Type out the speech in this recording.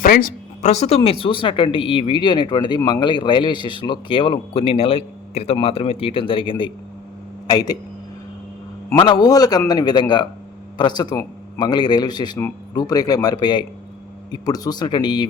Friends, ప్రస్తుతం మీరు చూసినటువంటి ఈ వీడియో అనేటువంటిది మంగళగిరి రైల్వే స్టేషన్లో కేవలం కొన్ని నెలల క్రితం మాత్రమే తీయటం జరిగింది. అయితే మన ఊహలకు అందని విధంగా ప్రస్తుతం మంగళగిరి రైల్వే స్టేషన్ రూపురేఖలే మారిపోయాయి. ఇప్పుడు చూసినటువంటి ఈ